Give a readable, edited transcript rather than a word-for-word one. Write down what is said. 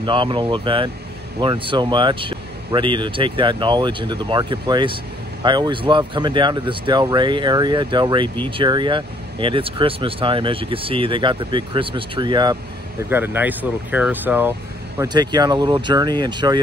Phenomenal event, learned so much, ready to take that knowledge into the marketplace. I always love coming down to this Delray area, Delray Beach area, and it's Christmas time. As you can see, they got the big Christmas tree up. They've got a nice little carousel. I'm gonna take you on a little journey and show you.